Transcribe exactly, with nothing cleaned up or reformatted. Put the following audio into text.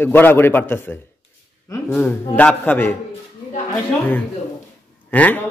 গড়াগড়ি পারতেছে, হুম, ডাব খাবে। হ্যাঁ।